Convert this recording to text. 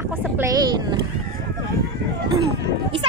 Ako sa plane. Isa.